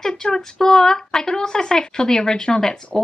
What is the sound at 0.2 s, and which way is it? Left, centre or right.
A woman's voice, left.